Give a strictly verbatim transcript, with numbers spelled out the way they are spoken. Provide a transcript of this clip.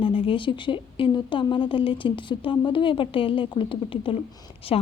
ನನಗೇ ಶಿಕ್ಷೆ ಎನ್ನುತ್ತಾ ಮನದಲ್ಲೇ ಚಿಂತಿಸುತ್ತಾ ಮದುವೆ ಬಟ್ಟೆಯಲ್ಲೇ ಕುಳಿತುಬಿಟ್ಟಿದ್ದಳು.